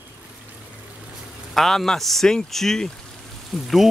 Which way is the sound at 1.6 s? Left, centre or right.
Centre.